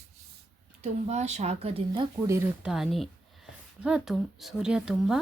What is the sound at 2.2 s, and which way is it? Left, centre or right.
A woman's voice, centre.